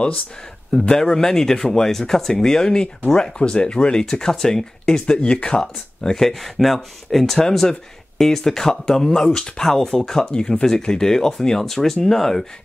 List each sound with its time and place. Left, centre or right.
0.8 s speech: centre
5.6 s speech: centre